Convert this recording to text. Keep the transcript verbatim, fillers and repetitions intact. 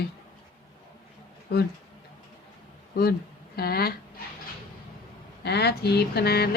คุณ คุณขา ขาถีบขนาด